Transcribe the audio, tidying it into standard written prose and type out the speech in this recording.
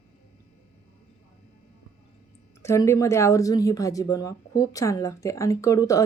थंडीमध्ये आवर्जून ही भाजी बनवा, खूप छान लागते आणि कडू तर.